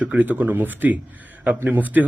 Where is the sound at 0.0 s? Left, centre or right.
Right.